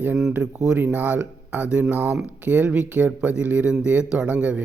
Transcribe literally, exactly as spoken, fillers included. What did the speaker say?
என்று கூறினால் அது நாம் கேள்வி கேட்பதில் இருந்தே தொடங்க வேண்டும்.